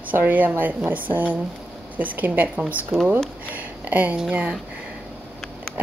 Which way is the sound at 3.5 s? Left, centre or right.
Right.